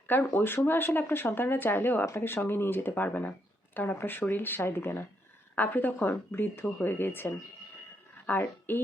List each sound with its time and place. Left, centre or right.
0.1 s speech: left